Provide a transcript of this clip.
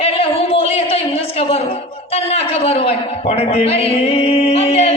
એટલે હું બોલી તો એમને જ ખબર હોય, તને ના ખબર હોય. પણ દેવી. પણ દેવી.